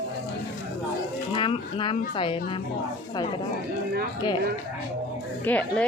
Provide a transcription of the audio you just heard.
น้ำใส่ น้ำใส่ก็ได้ แกะ แกะเลย